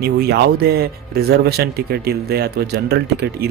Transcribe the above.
ನೀವು ಯಾವುದೇ reservation ticket ಇಲ್ಲದೆ ಅಥವಾ ಜನರಲ್ ಟಿಕೆಟ್.